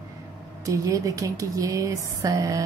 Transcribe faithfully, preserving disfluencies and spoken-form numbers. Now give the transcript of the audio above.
कि ये देखें कि ये।